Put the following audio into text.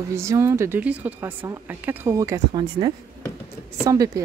Vision de 2 litres 300 à 4,99 €, 100 BPH.